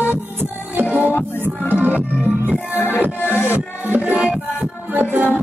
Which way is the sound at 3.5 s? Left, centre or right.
Right.